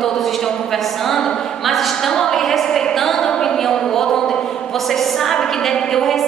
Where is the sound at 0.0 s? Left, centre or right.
Centre.